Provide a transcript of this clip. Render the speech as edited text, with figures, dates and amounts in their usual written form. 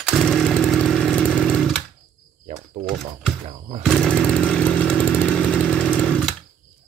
Dầu tua một nổ.